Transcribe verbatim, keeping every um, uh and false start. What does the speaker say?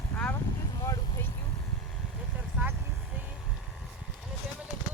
આ વખતે જ મોડું થઈ ગયું, નહીંતર સાગવી જ છે. અને ફેમિલી.